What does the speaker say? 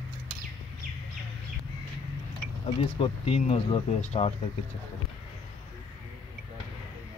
अभी इसको 3 नोज़लों पे स्टार्ट करके चेक करें।